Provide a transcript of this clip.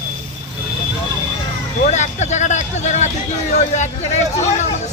তোর একটা জায়গাটা একটা জায়গা তুই কি ওই এক জায়গায় এসেছিলি না?